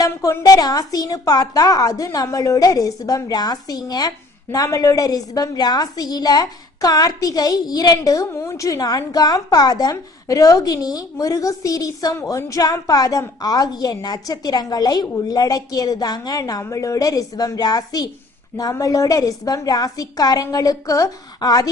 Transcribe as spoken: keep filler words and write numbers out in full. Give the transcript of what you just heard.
கொண்ட ராசின்னு பார்த்தா அது நம்மளோட ரிஷபம் ராசிங்க. நம்மளோட ரிஷபம் ராசியில கார்த்திகை இரண்டு மூன்று நான்காம் பாதம், ரோகிணி மிருகசீரிசம் ஒன்றாம் பாதம் ஆகிய நட்சத்திரங்களை உள்ளடக்கியது தாங்க நம்மளோட ரிஷபம் ராசி. நம்மளோட ரிஷபம் ராசிக்காரங்களுக்கு.